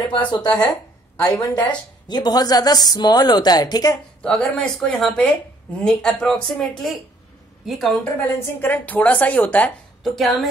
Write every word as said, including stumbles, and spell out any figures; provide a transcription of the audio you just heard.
पास होता है I one dash, ये बहुत ज्यादा स्मॉल होता है, ठीक है। तो अगर मैं इसको यहाँ पे अप्रोक्सीमेटली, ये counter balancing current थोड़ा सा ही होता है, तो क्या मैं